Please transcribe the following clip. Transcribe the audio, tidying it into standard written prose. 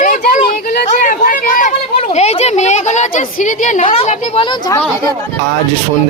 এই যে মেয়েগুলো যে সিঁড়ি দিয়ে নাচছিল, আপনি বলুন, ঝাঁপ দিয়ে। আজ সন্ধ্যে।